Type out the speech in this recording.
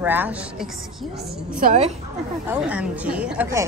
Rash, excuse you. Sorry? OMG. Okay.